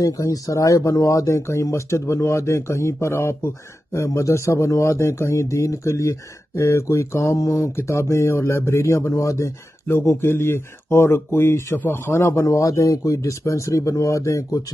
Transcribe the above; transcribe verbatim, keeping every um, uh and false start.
कहीं सराय बनवा दें, कहीं मस्जिद बनवा दें, कहीं पर आप मदरसा बनवा दें, कहीं दीन के लिए कोई काम, किताबें और लाइब्रेरियां बनवा दें लोगों के लिए, और कोई शफा खाना बनवा दें, कोई डिस्पेंसरी बनवा दें, कुछ।